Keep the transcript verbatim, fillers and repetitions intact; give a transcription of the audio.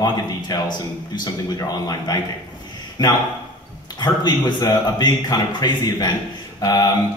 Login details and do something with your online banking. Now, Heartbleed was a, a big kind of crazy event. Um,